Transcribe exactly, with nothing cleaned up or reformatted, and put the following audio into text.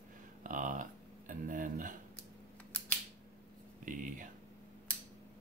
Uh, and then the